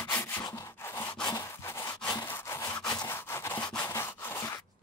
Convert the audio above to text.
(no speech)